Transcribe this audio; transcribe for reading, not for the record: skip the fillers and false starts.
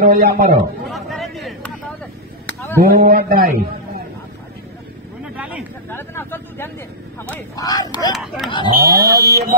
या मरो, do or die. और ये।